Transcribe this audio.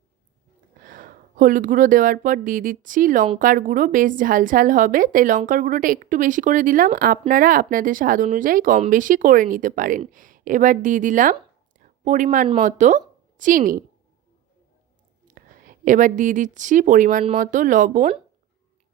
হলুদ গুঁড়ো দেওয়ার পর দিয়ে দিচ্ছি লঙ্কার গুঁড়ো। বেশ ঝাল ঝাল হবে, তাই লঙ্কার গুঁড়োটা একটু বেশি করে দিলাম। আপনারা আপনাদের স্বাদ অনুযায়ী কম বেশি করে নিতে পারেন। এবার দিয়ে দিলাম পরিমাণ মতো চিনি। এবার দিয়ে দিচ্ছি পরিমাণ মতো লবণ।